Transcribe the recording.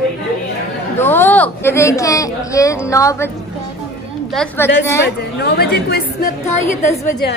दो ये देखें, ये 9 बजे 10 बज रहे हैं। 9 बजे क्विज में था, ये 10 बजे।